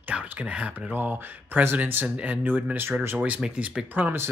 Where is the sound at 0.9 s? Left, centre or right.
Right.